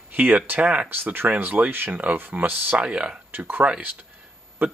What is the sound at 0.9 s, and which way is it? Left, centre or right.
Speech, right.